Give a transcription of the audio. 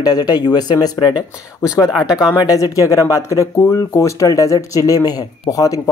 Desert है, USA में spread है। उसके बाद अटाकामा डेजर्ट की अगर हम बात करें, cool coastal desert Chile में है, बहुत